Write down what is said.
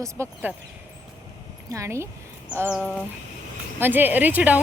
बघतात आणि म्हणजे रीच डाऊन.